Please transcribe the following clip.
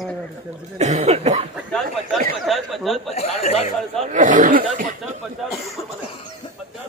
50 50 50 50 50 7.5 7.5 50 50 50 50।